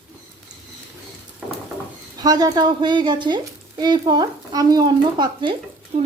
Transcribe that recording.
ভাজাটাও হয়ে গেছে। এরপর আমি অন্য পাত্রে তুলে।